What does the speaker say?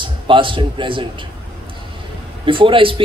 Past and present. Before I speak